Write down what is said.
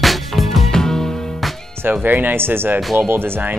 So Very Nice is a global design